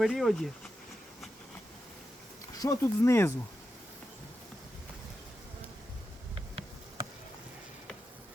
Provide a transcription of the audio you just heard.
Періоді. Що тут знизу?